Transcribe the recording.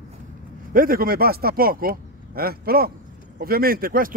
Vedete come basta poco? Però ovviamente questo